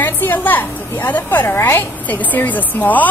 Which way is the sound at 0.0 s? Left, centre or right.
Left.